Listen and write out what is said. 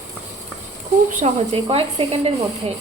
খুব সহজে কয়েক সেকেন্ডের মধ্যে।